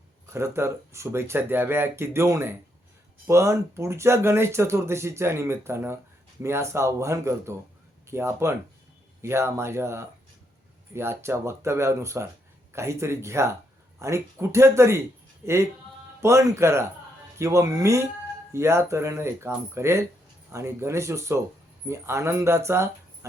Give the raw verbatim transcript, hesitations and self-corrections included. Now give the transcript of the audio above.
खरं तर शुभेच्छा द्याव्या की देऊ नये, पण पुढच्या गणेश चतुर्दशीच्या निमित्तानं मी असं आव्हान करतो की आपण ह्या माझ्या या आजच्या वक्तव्यानुसार काहीतरी घ्या आणि कुठेतरी एक पण करा किंवा मी या तऱ्हेनं हे काम करेल आणि गणेशोत्सव मी आनंदाचा.